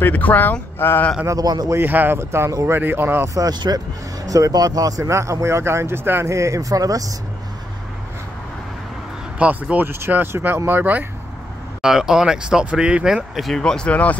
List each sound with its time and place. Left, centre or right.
0.0 s speech: left
1.2 s speech: right
1.9 s speech: right
2.1 s speech: right
3.3 s speech: right
4.3 s speech: right
9.4 s speech: centre
11.8 s speech: centre
13.6 s speech: centre